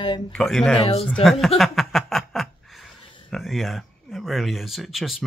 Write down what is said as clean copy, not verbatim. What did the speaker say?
Got your nails done. Yeah, it really is. It just